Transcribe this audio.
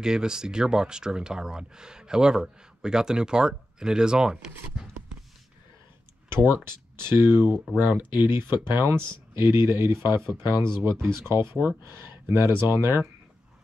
Gave us the gearbox driven tie rod. However, we got the new part and it is on. Torqued to around 80 foot-pounds, 80 to 85 foot-pounds is what these call for, and that is on there.